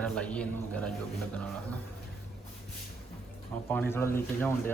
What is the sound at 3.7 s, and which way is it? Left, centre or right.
Speech, centre.